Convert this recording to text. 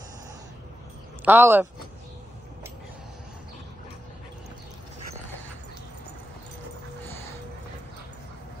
Olive.